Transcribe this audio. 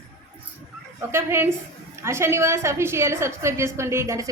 Okay friends, Asha Nivas official subscribe చేసుకోండి. గంట.